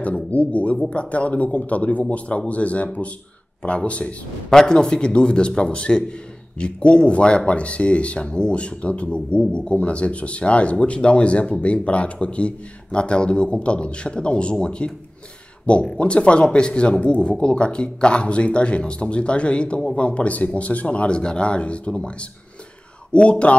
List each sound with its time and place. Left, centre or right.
0.3 s a man's voice: left
4.5 s a man's voice: centre